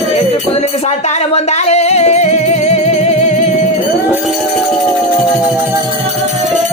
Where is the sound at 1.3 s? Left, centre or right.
Left.